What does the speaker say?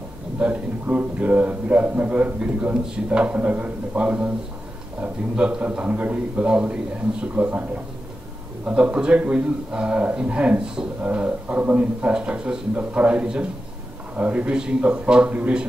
That include Biratnagar, Birganj, Siddharthanagar, Nepalganj, Bhimdatta, Dhangadi, Godavari and Suklakhanda. The project will enhance urban infrastructures in the Tarai region, reducing the flood duration.